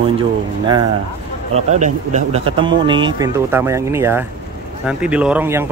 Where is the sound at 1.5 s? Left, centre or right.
Right.